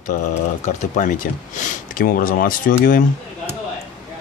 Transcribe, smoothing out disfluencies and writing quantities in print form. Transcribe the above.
Карты памяти. Таким образом отстегиваем.